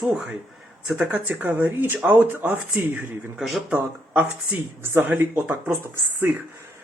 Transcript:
Слухай, це така цікава річ, а от в цій грі? Він каже: так, а в цій взагалі отак просто всіх.